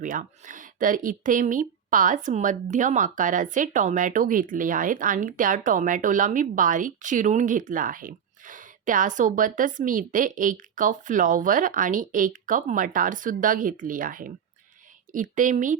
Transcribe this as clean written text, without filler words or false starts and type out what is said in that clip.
तर इथे मी 5 मध्यम आकाराचे टोमॅटो घेतले आहेत आणि त्या टोमॅटोला मी बारीक चिरून घेतला आहे. त्यासोबतच मी इथे 1 कप फ्लॉवर आणि 1 कप मटारसुद्धा घेतली आहे. इथे मी